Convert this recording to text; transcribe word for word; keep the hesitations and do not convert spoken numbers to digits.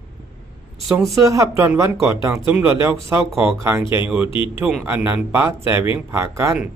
ส่งเสื้อหับตอนวันก่อตั้งจุ่มรถแล้วเศร้าขอคางเขียงโอตีทุ่งอันนั้นป้าแจเวงผากัน